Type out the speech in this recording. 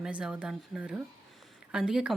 Damage అవ్వదు అంటున్నారు. అందుకే.